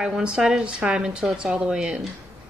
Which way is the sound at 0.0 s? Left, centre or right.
Centre.